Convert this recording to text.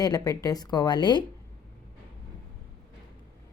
ఇలా పెట్టేసుకోవాలి.